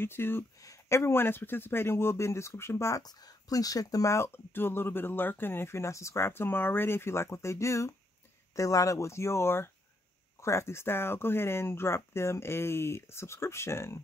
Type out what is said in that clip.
YouTube. Everyone that's participating will be in the description box. Please check them out. Do a little bit of lurking, and if you're not subscribed to them already, if you like what they do, they line up with your crafty style, go ahead and drop them a subscription.